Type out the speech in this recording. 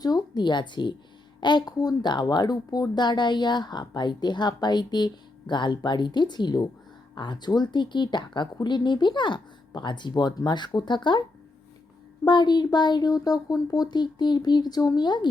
যোগ দিয়াছে। এখন দাওয়ার উপর দাঁড়াইয়া হাঁপাইতে হাঁপাইতে গাল পাড়িতেছিল, আঁচল থেকে টাকা খুলে নেবে না, পাজি বদমাস কোথাকার। বাড়ির বাইরেও তখন পথিকদের ভিড় জমিয়া।